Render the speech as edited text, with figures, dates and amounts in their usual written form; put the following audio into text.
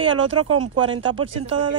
Y el otro con 40% de